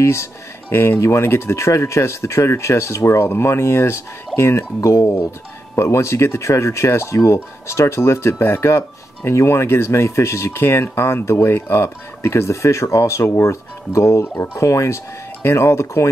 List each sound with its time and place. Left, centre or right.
0.0 s speech: left